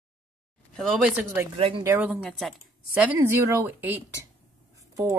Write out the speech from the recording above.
Hello, Bicycles by Greg and Daryl looking at set 7084.